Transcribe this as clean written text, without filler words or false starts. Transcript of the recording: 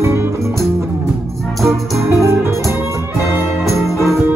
(no speech)